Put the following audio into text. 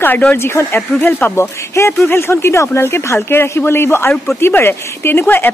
কাৰ্ডৰ যিখন এপ্ৰুভেল পাব, সেই এপ্ৰুভেলখন কিন্তু আপোনালোকে ভালকৈ ৰাখিব লাগিব আৰু প্ৰতিবাৰে তেনেকুৱা।